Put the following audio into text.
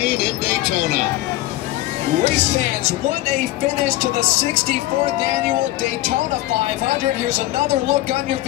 In Daytona. Race fans, what a finish to the 64th annual Daytona 500. Here's another look on your